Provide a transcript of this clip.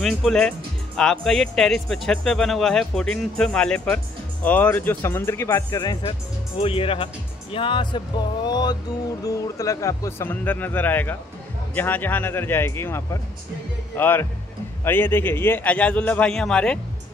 Swimming pool है आपका, ये टेरिस पर छत पे बना हुआ है 14th माले पर। और जो समुद्र की बात कर रहे हैं सर, वो ये रहा। यहाँ से बहुत दूर दूर तक आपको समंदर नज़र आएगा, जहाँ जहाँ नज़र जाएगी वहाँ पर। और ये देखिए, ये एजाजुल्लाह भाई हैं हमारे।